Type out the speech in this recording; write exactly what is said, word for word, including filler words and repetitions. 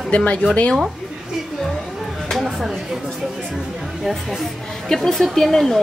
De mayoreo. Buenas tardes. Buenas tardes, señorita. Gracias. ¿Qué precio tienen los